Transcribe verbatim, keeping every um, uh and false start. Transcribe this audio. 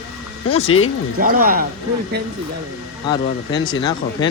શું છે એ શું? ઝાડવા, ફૂલ ફેન્સી ઝાડવા. સારું હારું, ફેન્સી નાખો.